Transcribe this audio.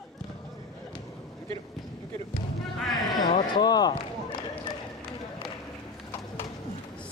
抜ける抜ける。おっと。